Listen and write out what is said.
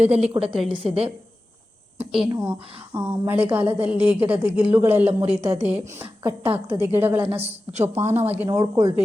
ವಿಡಿಯೋದಲ್ಲಿ ಕೂಡ ತಿಳಿಸಿದೆ. ಏನು ಮಳೆಗಾಲದಲ್ಲಿ ಗಿಡದ ಗೆಲ್ಲುಗಳೆಲ್ಲ ಮುರಿತದೆ, ಕಟ್ಟಾಗ್ತದೆ, ಗಿಡಗಳನ್ನು ಜೋಪಾನವಾಗಿ ನೋಡಿಕೊಳ್ಬೇಕು.